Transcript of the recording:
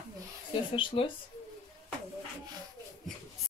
Все сошлось?